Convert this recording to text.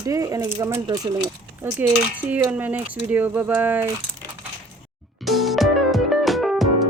எனக்கு கமெண்ட்டில் சொல்லுங்கள். Okay, see you on my next video. Bye.